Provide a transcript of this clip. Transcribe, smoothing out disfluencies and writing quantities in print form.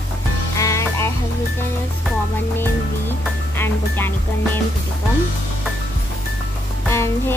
And I have written its common name wheat and botanical name Triticum. And here